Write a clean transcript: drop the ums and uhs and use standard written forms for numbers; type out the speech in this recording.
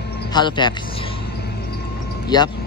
Halifax. Yep.